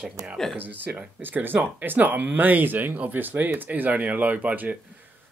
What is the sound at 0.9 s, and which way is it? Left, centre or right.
Speech, right.